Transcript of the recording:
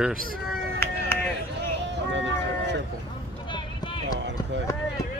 First. Another triple. Oh, out of play.